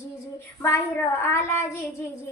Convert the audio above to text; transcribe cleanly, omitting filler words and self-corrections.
जी जी, बाहेर आला जी जी जी.